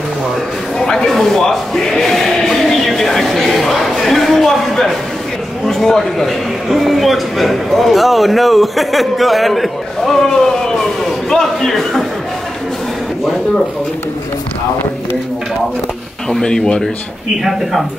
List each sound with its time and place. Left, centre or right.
0.7 s a sound: centre
5.7 s a man's voice: centre
16.3 s speech: centre
17.4 s a man's voice: centre